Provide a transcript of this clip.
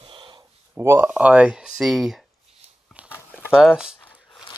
What I see first.